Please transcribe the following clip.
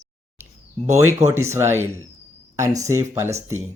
Boycott Israel and save Palestine.